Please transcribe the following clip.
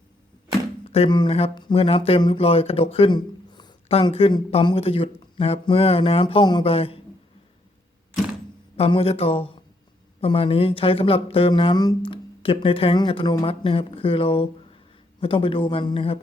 เต็มนะครับ เมื่อน้ำเต็มลูกลอยกระดกขึ้น ตั้งขึ้นปั๊มก็จะหยุดนะครับ เมื่อน้ำพร่องลงไป ปั๊มก็จะต่อ ประมาณนี้ใช้สำหรับเติมน้ำเก็บในแท้งอัตโนมัตินะครับ คือเรา ไม่ต้องไปดูมันนะครับ